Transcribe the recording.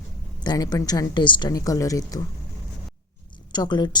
त्याने पण छान टेस्ट आणि कलर येतो. चॉकलेट.